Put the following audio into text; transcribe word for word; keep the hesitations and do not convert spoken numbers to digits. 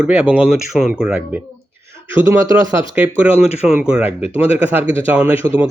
করবে এবং all notification on করে রাখবে। শুধুমাত্র সাবস্ক্রাইব করে all notification on করে রাখবে। তোমাদের কাছে আর কিছু চাওয়ার নাই, শুধুমাত্র।